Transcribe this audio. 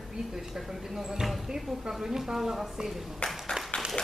Квіточка комбінованого типу Хавронюк Алла Васильівна.